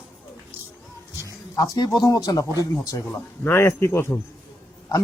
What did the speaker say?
আজকেই প্রথম হচ্ছে না প্রতিদিন হচ্ছে এগুলা? না, আজকে প্রথম।